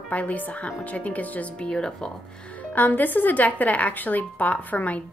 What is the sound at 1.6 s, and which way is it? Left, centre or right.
Speech, left.